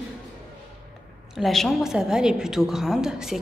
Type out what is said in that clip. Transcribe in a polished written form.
La chambre, ça va, elle est plutôt grande, c'est